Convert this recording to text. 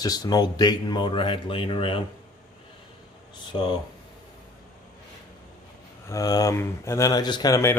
Just an old Dayton motor I had laying around. So, and then I just kind of made